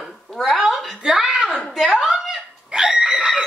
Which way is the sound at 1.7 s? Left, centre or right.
Centre.